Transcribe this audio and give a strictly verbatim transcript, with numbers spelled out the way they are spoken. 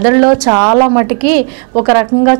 మెదడులో చాలా మటుకి ఒక రకంగా.